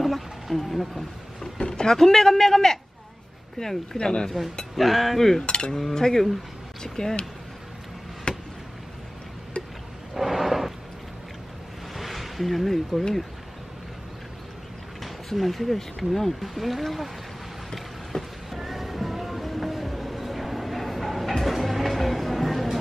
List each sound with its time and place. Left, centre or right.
0.0 s wild animals: centre
0.7 s speech: centre
1.4 s a sound: left
2.0 s a man's voice: centre
4.7 s speech: centre
5.4 s cutlery: left
5.9 s speech: centre
8.3 s chop: left
10.1 s a sound: centre
11.9 s a sound: centre
15.3 s speech: centre
18.1 s vehicle: left
18.5 s music: centre